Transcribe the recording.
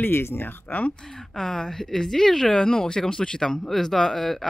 Болезнях. Да? Здесь же, ну, во всяком случае, там,